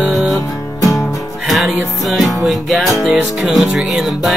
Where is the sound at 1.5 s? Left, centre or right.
Centre.